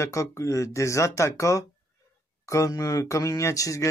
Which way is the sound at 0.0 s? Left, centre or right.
Left.